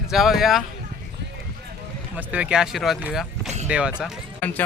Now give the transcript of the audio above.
जाऊया, मस्तपैकी आशीर्वाद घेऊया देवाचा. आमच्या.